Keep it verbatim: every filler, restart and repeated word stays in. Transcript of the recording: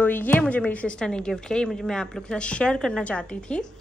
तो ये मुझे मेरी सिस्टर ने गिफ्ट किया, ये मुझे मैं आप लोग के साथ शेयर करना चाहती थी।